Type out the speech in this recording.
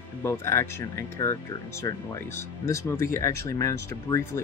in both action and character in certain ways. In this movie, he actually managed to briefly